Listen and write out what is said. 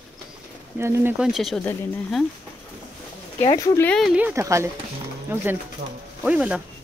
जानू ने कौन सा सौदा लेना है? हाँ, कैट फूड ले लिया था खालिद उस दिन, वही वाला।